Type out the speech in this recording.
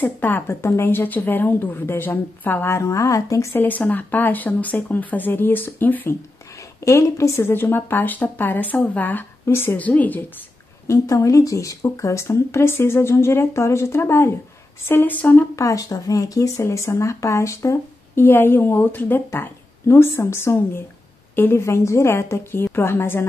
Etapa também já tiveram dúvidas, já me falaram, ah, tem que selecionar pasta, não sei como fazer isso, enfim. Ele precisa de uma pasta para salvar os seus widgets. Então ele diz, o Custom precisa de um diretório de trabalho. Seleciona a pasta, vem aqui selecionar pasta. E aí um outro detalhe, no Samsung, ele vem direto aqui para o armazenamento.